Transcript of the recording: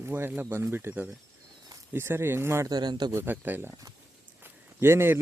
ಹೂವು ಎಲ್ಲ ಬಂದುಬಿಟ್ಟಿದ್ದಾವೆ. ಈ ಸರಿ ಹೆಂಗೆ ಮಾಡ್ತಾರೆ ಅಂತ ಗೊತ್ತಾಗ್ತಾ ಇಲ್ಲ. ಏನೇ ಇರಲಿ.